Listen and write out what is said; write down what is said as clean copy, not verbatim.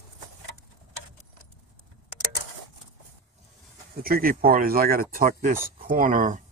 The tricky part is I got to tuck this corner.